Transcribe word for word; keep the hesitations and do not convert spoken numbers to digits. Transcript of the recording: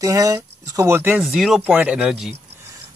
हैं, इसको बोलते हैं zero point energy.